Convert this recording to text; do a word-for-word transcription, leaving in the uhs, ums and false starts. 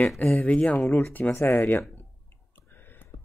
Eh, vediamo l'ultima serie.